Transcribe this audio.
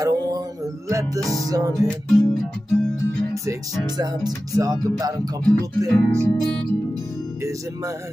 I don't wanna let the sun in. Take some time to talk about uncomfortable things. Is it my